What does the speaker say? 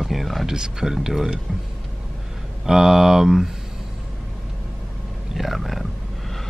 I just couldn't do it. Yeah, man.